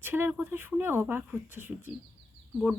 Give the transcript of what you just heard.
ছেলের কথা শুনে অবাক হচ্ছে সুচি। বড্ড।